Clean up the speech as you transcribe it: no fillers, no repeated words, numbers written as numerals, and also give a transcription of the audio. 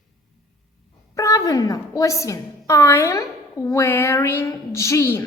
Правильно, ось він. I'm wearing jeans.